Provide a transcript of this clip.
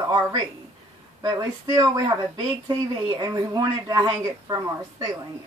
RV. But we have a big TV and we wanted to hang it from our ceiling.